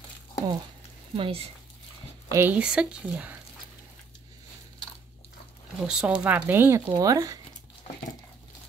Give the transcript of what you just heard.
Ó, mas é isso aqui, ó. Vou sovar bem agora.